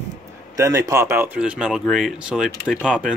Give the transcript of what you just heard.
Then they pop out through this metal grate. So they pop in.